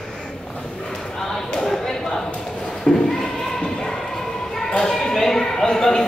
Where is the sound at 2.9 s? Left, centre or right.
Left.